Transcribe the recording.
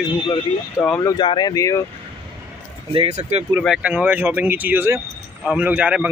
भूख लग रही है। तो हम लोग जा रहे हैं देव, देख सकते हो पूरा बैग टंगा हुआ है शॉपिंग की चीज़ों से। हम लोग जा रहे हैं।